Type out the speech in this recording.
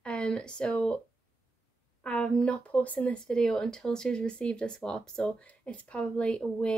So I'm not posting this video until she's received a swap, so it's probably way